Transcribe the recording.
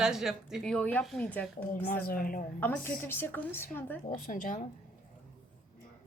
Yap diyor. Yo, yapmayacaktım bu sefer. Olmaz öyle olmaz. Ama kötü bir şey konuşmadı. Olsun canım.